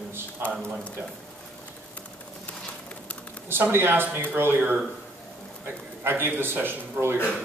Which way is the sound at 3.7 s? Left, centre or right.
Right.